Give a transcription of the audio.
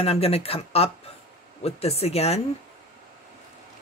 And I'm going to come up with this again.